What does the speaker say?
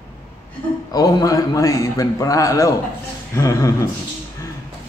โอ้ ไม่ ไม่ เป๋นพระแล้ว